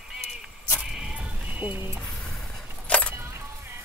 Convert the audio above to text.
Uff.